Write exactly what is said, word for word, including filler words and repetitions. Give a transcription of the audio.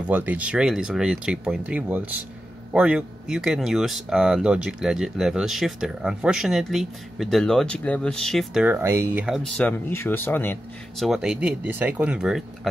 Voltage rail is already three point three volts, or you, you can use a logic level shifter. Unfortunately, with the logic level shifter, I have some issues on it. So what I did is I convert